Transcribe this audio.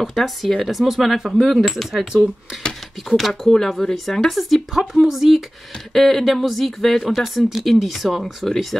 Auch das hier, das muss man einfach mögen. Das ist halt so wie Coca-Cola, würde ich sagen. Das ist die Popmusik in der Musikwelt und das sind die Indie-Songs, würde ich sagen.